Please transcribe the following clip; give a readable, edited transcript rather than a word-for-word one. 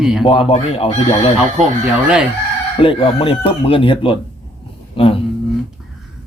หยัง บ่มี เอาทีเดียวเลย เอาโค้งเดียวเลย เลขออกมื้อนี้ปุ๊บ มื้อนี้เฮ็ดโลด อืม